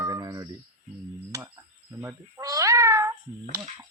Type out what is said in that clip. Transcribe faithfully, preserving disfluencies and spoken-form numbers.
ഞാനടി. ഉമ്മ. എന്നിട്ട് ഉമ്മ.